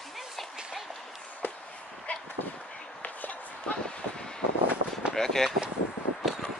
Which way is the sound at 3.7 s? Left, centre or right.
Left.